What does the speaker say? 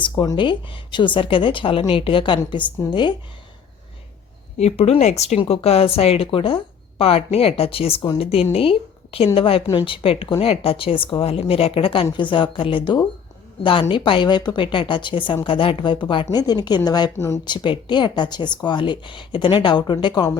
చేసుకోండి. చూసారు కదా, చాలా నీట్గా కనిపిస్తుంది. ఇప్పుడు నెక్స్ట్ ఇంకొక సైడ్ కూడా పార్ట్ని అటాచ్ చేసుకోండి. దీన్ని కింద వైపు నుంచి పెట్టుకుని అటాచ్ చేసుకోవాలి. మీరు ఎక్కడ కన్ఫ్యూజ్ అవ్వక్కర్లేదు. దాన్ని పై వైపు పెట్టి అటాచ్ చేసాం కదా అటువైపు పార్ట్ని, దీన్ని కింద వైపు నుంచి పెట్టి అటాచ్ చేసుకోవాలి. ఏదైనా డౌట్ ఉంటే కామెంట్.